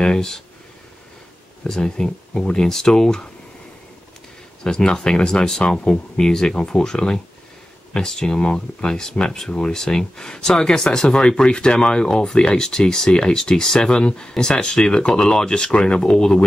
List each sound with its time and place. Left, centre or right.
0.0 s speech: centre
1.7 s speech: centre
4.6 s speech: centre